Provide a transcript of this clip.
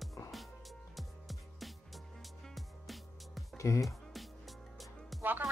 Oke.